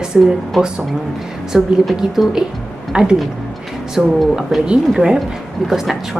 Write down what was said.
Rasa kosong. So bila pergi tu, eh, ada. So apa lagi, grab because nak try.